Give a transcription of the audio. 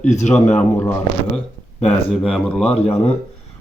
İcra məmurları, bəzi məmurlar, yəni.